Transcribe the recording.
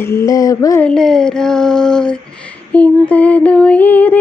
மெல்ல மலராய் இந்த உயிரில்.